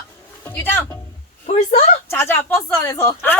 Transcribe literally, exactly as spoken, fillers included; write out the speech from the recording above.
유장! 벌써? 자자, 버스 안에서.